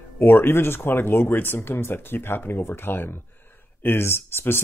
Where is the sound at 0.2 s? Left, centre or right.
Left.